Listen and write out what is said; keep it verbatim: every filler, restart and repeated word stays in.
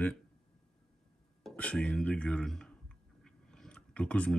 Şeyini de görün. dokuz.